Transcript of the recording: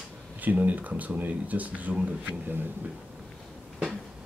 Actually, no need to come so near. You just zoom the thing here. Wait.